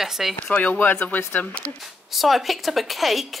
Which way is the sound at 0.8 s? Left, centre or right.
Left.